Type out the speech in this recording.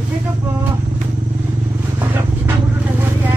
Check up.